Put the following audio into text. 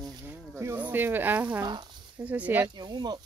¿Sí o no? Sí, ajá. Eso es cierto. Uno.